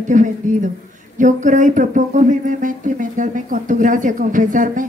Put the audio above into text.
Ofendido. Yo creo y propongo firmemente enmendarme con tu gracia, confesarme.